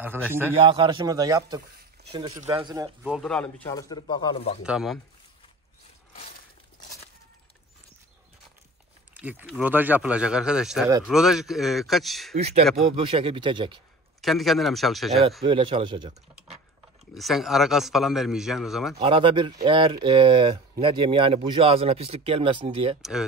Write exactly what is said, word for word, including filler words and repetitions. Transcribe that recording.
Arkadaşlar. Şimdi yağ karışımı da yaptık. Şimdi şu benzini dolduralım, bir çalıştırıp bakalım bakayım. Tamam. İlk rodaj yapılacak arkadaşlar. Evet. Rodaj e, kaç? Üç depo bu şekilde bitecek. Kendi kendine mi çalışacak? Evet, böyle çalışacak. Sen ara gaz falan vermeyeceksin o zaman. Arada bir eğer e, ne diyeyim yani buji ağzına pislik gelmesin diye. Evet.